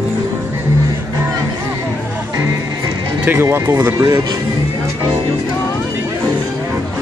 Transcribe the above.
Take a walk over the bridge.